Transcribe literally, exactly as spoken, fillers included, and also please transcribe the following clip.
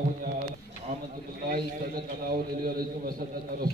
आमतुल्लाहि सदक़ल्लाहु अलैहि वसल्लम।